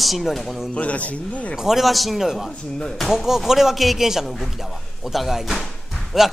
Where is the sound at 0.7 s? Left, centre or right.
Left.